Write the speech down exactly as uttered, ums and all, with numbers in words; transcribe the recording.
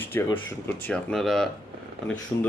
দৃষ্টি আকর্ষণ করছি, আপনারা অনেক সুন্দর।